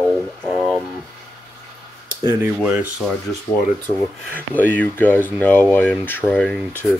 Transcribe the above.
Anyway, so I just wanted to let you guys know I am trying to